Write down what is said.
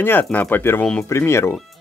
Понятно по первому примеру.